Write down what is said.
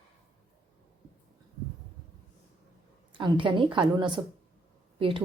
अंगठ्याने खालून असं पीठ.